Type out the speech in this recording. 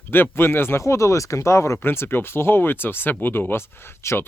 Де б ви не знаходились, кентаври, в принципі, обслуговуються, все буде у вас чітко.